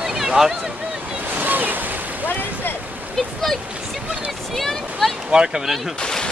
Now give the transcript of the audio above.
Lots of them. What is it? It's like, see what the sea animal? Like, water coming in.